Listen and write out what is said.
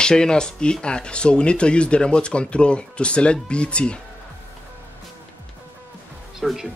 Showing us eARC, so we need to use the remote control to select BT. Searching.